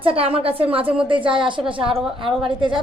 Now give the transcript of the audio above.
বাচ্চাটা আমার কাছে মাঝে মধ্যে যায়, আশেপাশে আরও আরও বাড়িতে যায়।